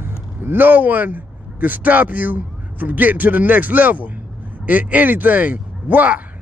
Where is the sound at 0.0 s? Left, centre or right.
Right.